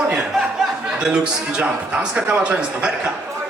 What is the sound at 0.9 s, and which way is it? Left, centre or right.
A man's voice, centre.